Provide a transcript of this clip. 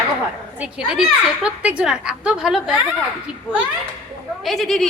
ব্যবহার যে খেতে দিচ্ছে প্রত্যেকজনের এত ভালো ব্যবহার, কি বলবো। এই যে দিদি।